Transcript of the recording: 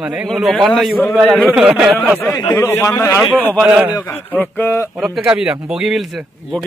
Mane ngolu opanné YouTuber aru. Ngolu opanné, aru opanné. Odokké kabidang, Bogibeel sé.